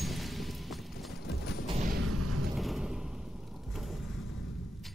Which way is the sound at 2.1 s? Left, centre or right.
Right.